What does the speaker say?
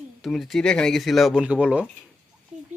তুমি যে চিড়িয়াখানায় গেছিলা, বোনকে বলো।